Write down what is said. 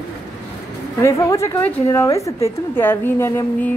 Rehefa ohatra ka hoe general waste dia tonga dia ariany any amin'ny.